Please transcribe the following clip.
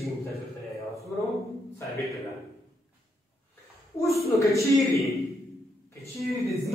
موږ تاسو ته یا څومره ثابته ده. اوس نو که چیرې د.